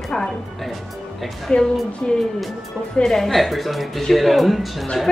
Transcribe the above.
Caro. É caro. Pelo que oferece. É, por ser um refrigerante, né?